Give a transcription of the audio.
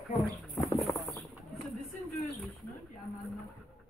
Ist ein bisschen dösig, ne, die Amanda.